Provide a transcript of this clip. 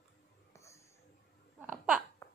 Apa?